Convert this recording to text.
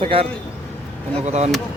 থেকে আর কোনো কথা।